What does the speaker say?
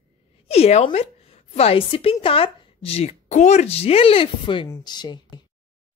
E Elmer vai se pintar de cor de elefante.